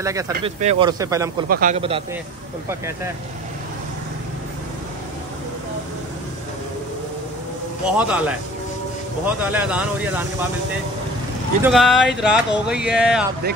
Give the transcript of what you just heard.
चला गया सर्विस पे, और उससे पहले हम कुल्फा खा के बताते हैं कुल्फा कैसा है। बहुत आला है, बहुत आला है। अजान हो रही है, अजान के बाद मिलते हैं। ये तो गाइस रात हो गई है, आप देख।